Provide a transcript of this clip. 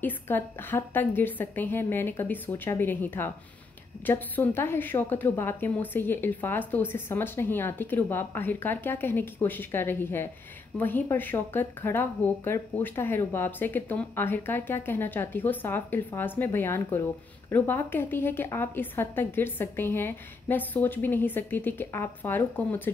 इस हद तक गिर सकते हैं, मैंने कभी सोचा भी नहीं था। जब सुनता है शौकत रुबाब के मुंह से ये अल्फाज तो उसे समझ नहीं आती कि रुबाब आखिरकार क्या कहने की कोशिश कर रही है। वहीं पर शौकत खड़ा होकर पूछता है रुबाब से कि तुम आखिरकार क्या कहना चाहती हो, साफ अल्फाज में बयान करो। रुबाब कहती है कि आप इस हद तक गिर सकते हैं, मैं सोच भी नहीं सकती थी कि आप फारूक को मुझसे।